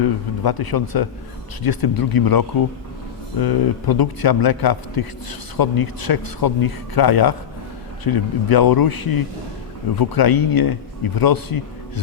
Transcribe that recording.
W 2032 roku produkcja mleka w tych trzech wschodnich krajach, czyli w Białorusi, w Ukrainie i w Rosji,